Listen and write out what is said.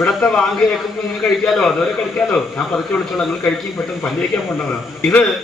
ഇവിടത്തെ വാങ്ങി കേൾക്കുമ്പോൾ നിങ്ങൾ കഴിക്കാലോ, അതുവരെ കഴിക്കാലോ, ഞാൻ പതുക്കെ വിളിച്ചോളാം, നിങ്ങൾ കഴിക്കും, പെട്ടെന്ന് പല്ല് തേക്കാൻ പോണ്ടതാണ്. ഇത്.